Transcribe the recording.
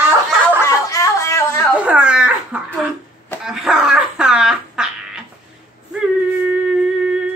Ow, ow, ow, ow, ow, ow.